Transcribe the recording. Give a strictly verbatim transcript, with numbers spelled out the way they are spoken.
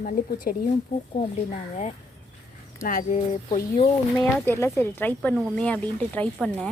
மல்லிகைப்பூ செடியும் பூக்கும் அப்படின்னாங்க. நான் அது பொய்யோ உண்மையோ தெரில, சரி ட்ரை பண்ணுவோமே அப்படின்ட்டு ட்ரை பண்ணேன்.